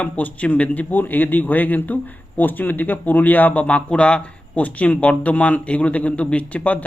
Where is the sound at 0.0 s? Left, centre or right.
Left.